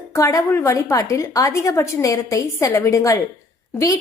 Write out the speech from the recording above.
கடவுள் வழிபாட்டில் அதிகபட்ச நேரத்தை செலவிடுங்கள்.